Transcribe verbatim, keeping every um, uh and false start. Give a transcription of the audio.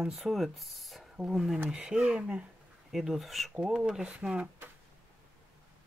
Танцуют с лунными феями, идут в школу лесную.